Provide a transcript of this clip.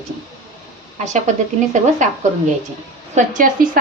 अशा पद्धतीने सर्व साफ करून घ्यायचे. स्वच्छ अशी.